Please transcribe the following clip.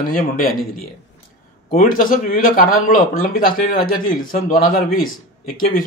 धनंजय मुंडे यांनी दिली आहे. कोविड तसंच विविध कारणांमुळे प्रलंबित असलेले राज्यातील सन 2020-21.